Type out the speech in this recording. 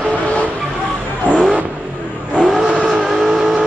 (no speech)